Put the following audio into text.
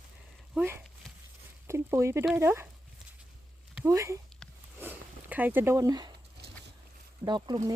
เฮ้ย กินปุ๋ยไปด้วยเด้อ เฮ้ย ใครจะโดน ดอกกลุ่มนี้